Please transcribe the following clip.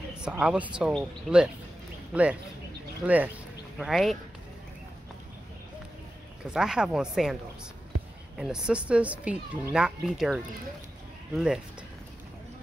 So I was told, lift, lift, lift, right? Because I have on sandals. And the sisters' feet do not be dirty. Lift.